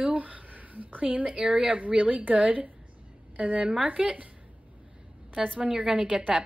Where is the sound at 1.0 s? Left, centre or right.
Right.